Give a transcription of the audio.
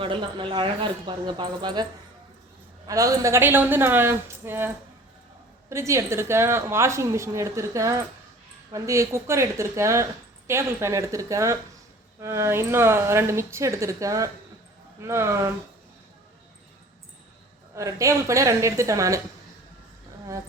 Model தான், நல்லா அழகாக இருக்குது பாருங்கள் பார்க்க பார்க்க. அதாவது இந்த கடையில் வந்து நான் ஃப்ரிட்ஜ் எடுத்திருக்கேன், வாஷிங் மிஷின் எடுத்திருக்கேன், வந்து குக்கர் எடுத்திருக்கேன், டேபிள் ஃபேன் எடுத்திருக்கேன், இன்னும் 2 மிக்ஸி எடுத்திருக்கேன், இன்னும் ஒரு டேபிள் ஃபேனே 2 எடுத்துட்டேன் நான்.